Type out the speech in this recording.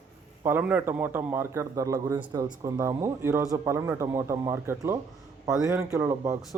Palamaner tomato market ధరల గురించి తెలుసుకుందాము. ఈరోజు పలమనేరు టమోటా మార్కెట్లో 15 కిలోల బాక్సు.